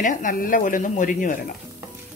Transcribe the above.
നല്ലപോലെ ഒന്ന് മൊരിഞ്ഞു വരണം.